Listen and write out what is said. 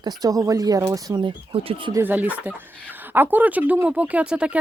З цього вольєра, ось вони хочуть сюди залізти. А курочок, думаю, поки оце таке.